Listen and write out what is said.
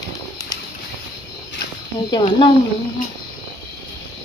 Nó cho mà nông nữa.